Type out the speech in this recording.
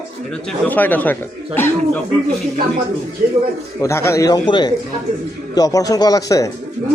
এটা হচ্ছে ছয়টা, ছয়টা। Doctor clinic unit 2। ও ঢাকা, এই রংপুরে কি অপারেশন করা লাগছে?